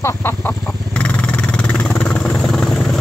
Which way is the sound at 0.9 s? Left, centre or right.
Centre.